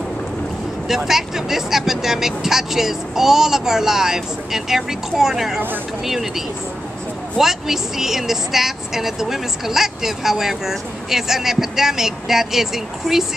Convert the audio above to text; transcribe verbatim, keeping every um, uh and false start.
The effect of this epidemic touches all of our lives and every corner of our communities. What we see in the stats and at the Women's Collective, however, is an epidemic that is increasing.